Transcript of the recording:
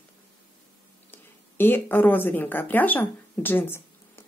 И розовенькая пряжа джинс.